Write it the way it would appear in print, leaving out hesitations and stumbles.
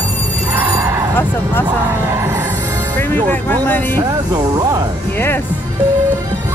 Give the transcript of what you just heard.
Awesome, awesome. Bring me back my money. Has arrived. Yes.